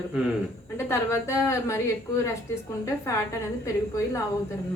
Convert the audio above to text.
అంటే తర్వాత మరి ఎక్కువ రెస్ట్ తీసుకుంటే ఫ్యాట్ అనేది పెరిగిపోయి లావు అవుతారు.